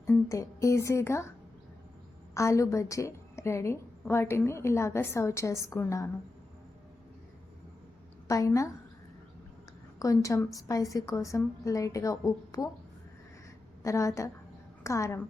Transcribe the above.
అంతే, ఈజీగా ఆలు బజ్జీ రెడీ. వాటిని ఇలాగ సర్వ్ చేసుకున్నాను. పైన కొంచెం స్పైసీ కోసం లైట్గా ఉప్పు, తర్వాత కారం.